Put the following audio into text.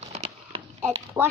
It